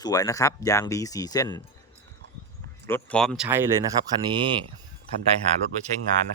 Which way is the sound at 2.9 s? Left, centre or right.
Centre.